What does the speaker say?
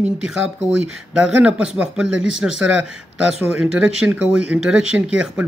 انتخاب کوئ. د هغه نه پس به خپل د listener سره تاسو interaction کوئ. Interaction کې خپل.